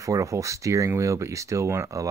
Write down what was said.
Afford a whole steering wheel, but you still want a lot.